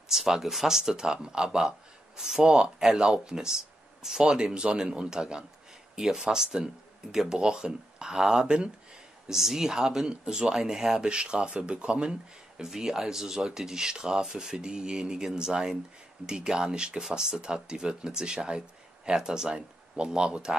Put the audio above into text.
Zwar gefastet haben, aber vor Erlaubnis, vor dem Sonnenuntergang, ihr Fasten gebrochen haben, sie haben so eine herbe Strafe bekommen. Wie also sollte die Strafe für diejenigen sein, die gar nicht gefastet hat? Die wird mit Sicherheit härter sein. Wallahu ta'ala.